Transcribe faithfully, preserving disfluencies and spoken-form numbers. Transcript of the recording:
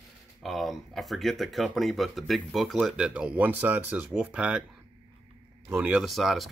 Um, I forget the company, but the big booklet that on one side says Wolfpack. On the other side, it's